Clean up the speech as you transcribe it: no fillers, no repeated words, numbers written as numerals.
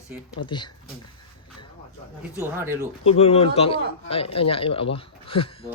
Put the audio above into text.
สิทธิ์ เอาติ ที่จู่เฮาได้ลูก พูดกล้องไอ้เนี่ยเอาบ่